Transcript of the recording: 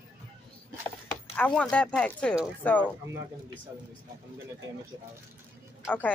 I want that pack too. So I'm not going to be selling this pack. I'm going to damage it out. Okay.